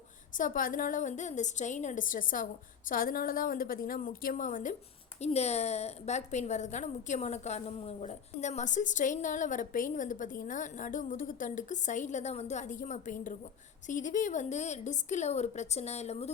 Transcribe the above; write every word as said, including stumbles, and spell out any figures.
So அப்போ அதனால வந்து அந்த strain and stress ஆகும். ஸோ அதனால தான் வந்து பார்த்திங்கன்னா முக்கியமாக வந்து இந்த பேக் பெயின் வர்றதுக்கான முக்கியமான காரணமும் கூட. இந்த மசில் ஸ்ட்ரெயினால் வர பெயின் வந்து பார்த்திங்கன்னா நடு முதுகு தண்டுக்கு சைடில் தான் வந்து அதிகமாக பெயின் இருக்கும். ஸோ இதுவே வந்து டிஸ்கில் ஒரு பிரச்சனை இல்லை முதுகு.